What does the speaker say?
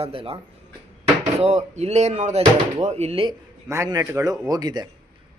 ಅಂತೆಲ್ಲ. ಸೊ ಇಲ್ಲೇನು ನೋಡ್ತಾ ಇದ್ದೀರಾ ನೀವು, ಇಲ್ಲಿ ಮ್ಯಾಗ್ನೆಟ್ಗಳು ಹೋಗಿದೆ.